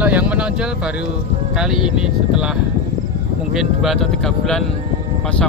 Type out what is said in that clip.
Yang menonjol baru kali ini setelah mungkin 2 atau 3 bulan kosong.